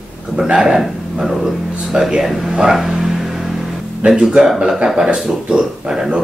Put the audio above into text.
Kebenaran menurut sebagian orang. Dan juga melekat pada struktur, pada.